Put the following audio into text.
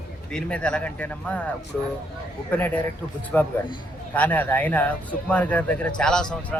దీని మీద ఎలాగంటేనమ్మా, ఇప్పుడు ఉప్పెన డైరెక్టర్ బుచ్చిబాబు గారు, కానీ అది ఆయన సుకుమార్ గారి దగ్గర చాలా సంవత్సరాల.